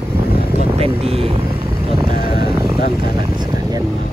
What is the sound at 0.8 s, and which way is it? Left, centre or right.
Speech, right.